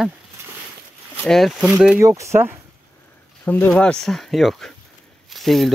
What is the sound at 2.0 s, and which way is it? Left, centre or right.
Speech, right.